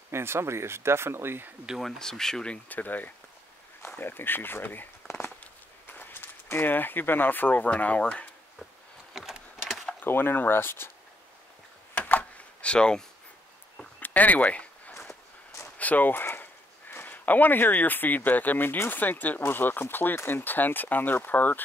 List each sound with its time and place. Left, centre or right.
0.1 s speech: right
1.8 s speech: centre
2.5 s speech: left
5.4 s walk: left
9.1 s a sound: centre
10.0 s speech: left
11.9 s a sound: left
12.7 s speech: centre
13.9 s a sound: left
15.6 s speech: left